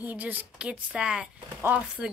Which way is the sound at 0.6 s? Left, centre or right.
Centre.